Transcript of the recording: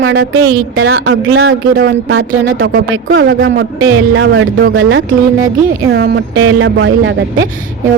ಮಾಡೋಕ್ಕೆ ಈ ಥರ ಅಗಲ ಆಗಿರೋ ಒಂದು ಪಾತ್ರೆನ ತಗೋಬೇಕು. ಆವಾಗ ಮೊಟ್ಟೆ ಎಲ್ಲ ಒಡೆದೋಗಲ್ಲ, ಕ್ಲೀನಾಗಿ ಮೊಟ್ಟೆ ಎಲ್ಲ ಬಾಯ್ಲ್ ಆಗುತ್ತೆ. ಇವಾಗ.